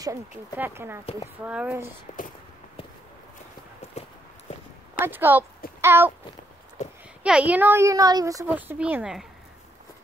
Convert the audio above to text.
Shouldn't be pecking at these flowers. Let's go out. Yeah, you know you're not even supposed to be in there.